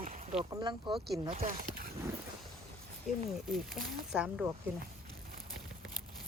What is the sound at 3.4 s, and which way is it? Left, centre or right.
Speech, centre.